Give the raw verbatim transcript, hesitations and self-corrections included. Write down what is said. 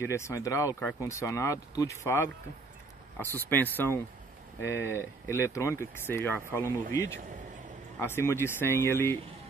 Direção hidráulica, ar-condicionado, tudo de fábrica. A suspensão é eletrônica, que você já falou no vídeo. Acima de cem ele